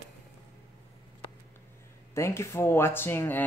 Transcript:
Thank you for watching.